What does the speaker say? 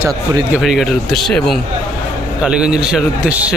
চাঁদপুর ঈদগাহ ফেরিঘাটের উদ্দেশ্যে এবং কালীগঞ্জ ইলিশার উদ্দেশ্যে।